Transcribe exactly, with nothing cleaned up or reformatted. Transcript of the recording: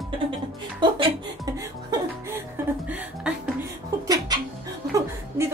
Dito.